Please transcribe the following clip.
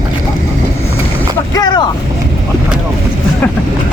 Pakero!